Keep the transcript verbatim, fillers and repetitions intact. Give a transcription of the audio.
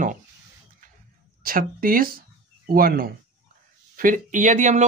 नौ, छत्तीस व नौ। फिर यदि हम लोग।